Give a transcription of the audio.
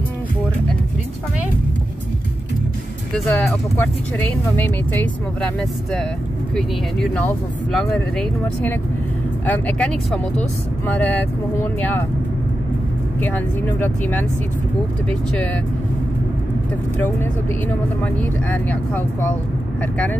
Voor een vriend van mij. Dus op een kwartiertje rijden van mij thuis, maar voor hem is het, ik weet niet, een uur en een half of langer rijden waarschijnlijk. Ik ken niks van moto's, maar ik moet gewoon, ja, gaan zien of dat die mens die het verkoopt een beetje te vertrouwen is op de een of andere manier. En ja, ik ga ook wel herkennen.